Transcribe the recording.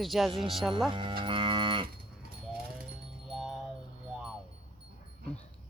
Getireceğiz inşallah.